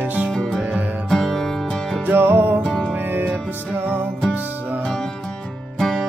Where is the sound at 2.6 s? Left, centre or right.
Left.